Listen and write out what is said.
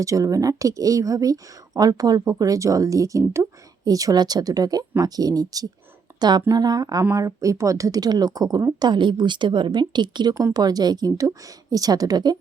চলবে না। ঠিক এইভাবেই অল্প অল্প করে জল দিয়ে কিন্তু এই ছোলার ছাতুটাকে মাখিয়ে নিচ্ছি। তা আপনারা আমার এই পদ্ধতিটা লক্ষ্য করুন, তাহলেই বুঝতে পারবেন ঠিক কীরকম পর্যায়ে কিন্তু এই ছাতুটাকে।